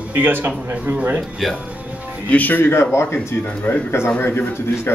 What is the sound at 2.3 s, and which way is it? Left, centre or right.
Speech, left.